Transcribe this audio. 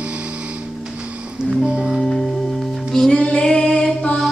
Mine læber.